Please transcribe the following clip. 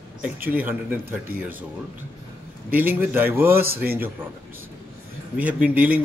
Actually 130 years old, dealing with diverse range of products. We have been dealing